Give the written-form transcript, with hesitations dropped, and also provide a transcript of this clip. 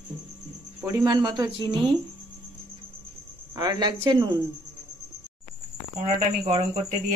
পরিমাণ মতো চিনি, আর লাগছে নুন। কুমড়োটা আমি গরম করতে দিয়ে।